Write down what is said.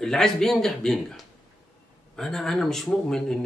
اللي عايز بينجح بينجح. أنا مش مؤمن ان.